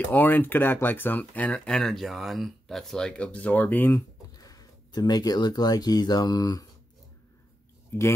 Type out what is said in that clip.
Orange could act like some energon that's like absorbing to make it look like he's gaining.